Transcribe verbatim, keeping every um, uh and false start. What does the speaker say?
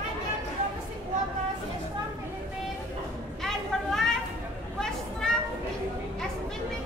Domestic worker, she is from Philippines, and her life was struck in, as